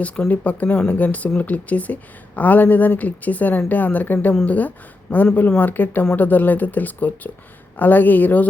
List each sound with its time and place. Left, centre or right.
0.3 s speech: left